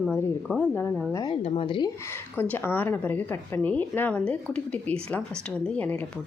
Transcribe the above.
மாதிரி இருக்கும். அதனால் நாங்கள் இந்த மாதிரி கொஞ்சம் ஆறின பிறகு கட் பண்ணி நான் வந்து குட்டி குட்டி பீஸ்லாம் ஃபஸ்ட்டு வந்து எண்ணெயில் போட்டு.